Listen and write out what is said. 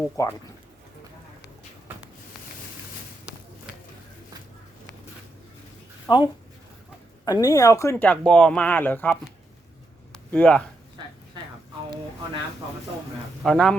ก่อน เอา อันนี้เอาขึ้นจากบ่อมาเหรอครับ เกลือ ใช่ใช่ครับ เอาน้ำเขามาต้มนะครับ เอาน้ำ